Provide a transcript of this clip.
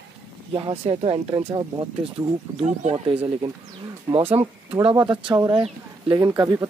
यहाँ से है तो एंट्रेंस है और बहुत तेज़ धूप बहुत तेज़ है, लेकिन मौसम थोड़ा बहुत अच्छा हो रहा है, लेकिन कभी।